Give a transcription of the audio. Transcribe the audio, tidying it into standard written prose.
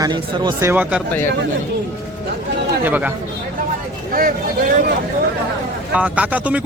आणि सर्व सेवा करताय या ठिकाणी. हे बघा. हा काका, तुम्ही.